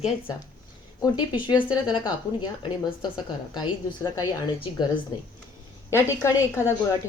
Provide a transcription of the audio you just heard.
घ्यायचा. कोणती पिशवी असते ना, त्याला कापून घ्या आणि मस्त असं करा. काही दुसरं काही आणायची गरज नाही. या ठिकाणी एखादा गोळा.